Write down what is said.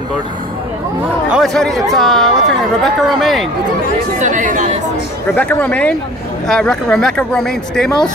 Oh, it's what's her name? Rebecca Romijn. Don't know who that is. Rebecca Romijn? Rebecca Romijn Stamos?